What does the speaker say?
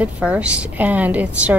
First, and it started.